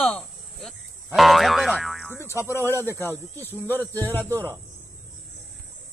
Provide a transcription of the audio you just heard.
ଛପରା, ତୁ ବି ଛପରା ଭଳିଆ ଦେଖାଯାଉଛୁ, କି ସୁନ୍ଦର ଚେହେରା ତୋର।